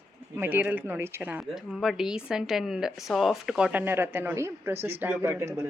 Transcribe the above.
Material ನೋಡಿ, ಚೆನ್ನಾಗಿ ತುಂಬ decent and soft cotton ಇರುತ್ತೆ ನೋಡಿ, ಪ್ರೊಸೆಸ್ಡ್. ಪ್ಯಾಟರ್ನ್ ಬರುತ್ತೆ.